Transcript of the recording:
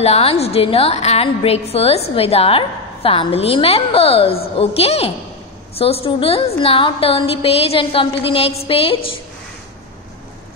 Lunch, dinner and breakfast with our family members. Okay. So students, now turn the page and come to the next page.